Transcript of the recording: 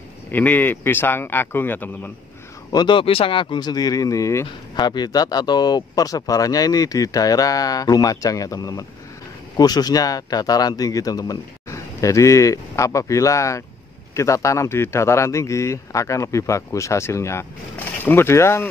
Ini pisang agung ya teman-teman. Untuk pisang agung sendiri ini habitat atau persebarannya ini di daerah Lumajang ya teman-teman, khususnya dataran tinggi teman-teman. Jadi apabila kita tanam di dataran tinggi akan lebih bagus hasilnya. Kemudian